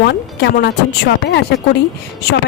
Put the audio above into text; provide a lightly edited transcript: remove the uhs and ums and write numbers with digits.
কেমন আছেন সবাই? আশা করি সবাই।